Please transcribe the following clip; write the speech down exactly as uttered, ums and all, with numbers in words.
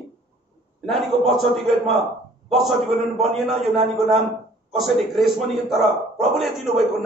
नानीको birth सर्टिफिकेटमा birth certificate पनि बनिएन। यो नानीको नाम कसैले ग्रेस पनि, तर प्रभुले दिनुभएको।